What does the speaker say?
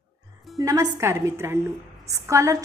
नमस्कार मित्रांनो, स्कॉलर.